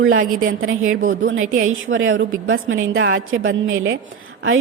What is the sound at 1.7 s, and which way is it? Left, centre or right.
A woman's voice, right.